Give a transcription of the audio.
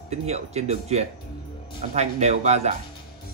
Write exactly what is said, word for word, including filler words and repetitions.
Tín hiệu trên đường truyền, âm thanh đều ba giải.